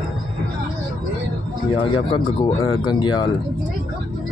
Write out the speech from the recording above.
ये आ गया आपका गंग्याल।